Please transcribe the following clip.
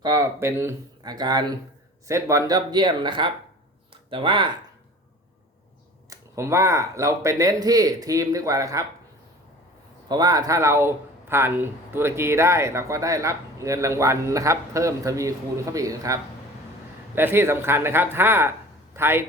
ก็เป็นอาการเซตบอลยอดเยี่ยมนะครับ แต่ว่า ผมว่าเราไปเน้นที่ทีมดีกว่านะครับ เพราะว่าถ้าเราผ่านตุรกีได้เราก็ได้รับเงินรางวัลนะครับ เพิ่มทวีคูณเข้าไปอีกครับ และที่สำคัญนะครับ ถ้าไทย